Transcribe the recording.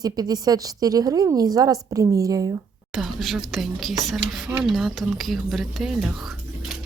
54 гривні, і зараз приміряю. Так, жовтенький сарафан на тонких бретелях.